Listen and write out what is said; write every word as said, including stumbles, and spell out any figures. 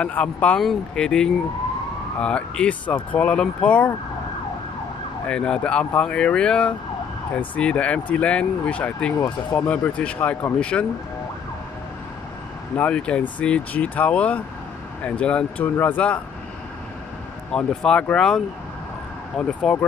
Ampang heading uh, east of Kuala Lumpur, and uh, the Ampang area, can see the empty land, which I think was the former British High Commission. Now you can see G Tower and Jalan Tun Razak on the far ground, on the foreground.